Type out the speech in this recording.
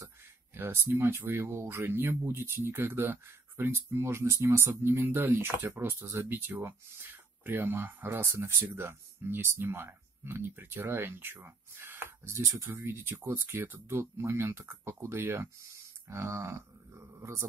Снимать вы его уже не будете никогда. В принципе, можно с ним особо не миндальничать, а просто забить его прямо раз и навсегда, не снимая, но не притирая ничего. Здесь вот вы видите коцки, это до момента, покуда я разобрался.